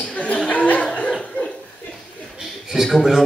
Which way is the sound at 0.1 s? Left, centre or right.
Left.